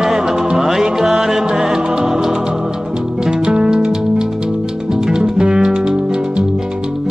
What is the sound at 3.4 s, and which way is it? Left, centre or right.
Music, right.